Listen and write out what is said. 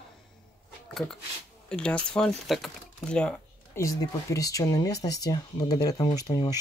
Как для асфальта, так и для езды по пересеченной местности, благодаря тому, что у него